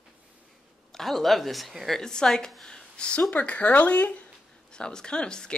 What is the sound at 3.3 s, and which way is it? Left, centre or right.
Speech, left.